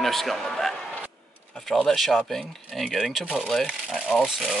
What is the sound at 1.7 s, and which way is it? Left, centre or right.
Speech, centre.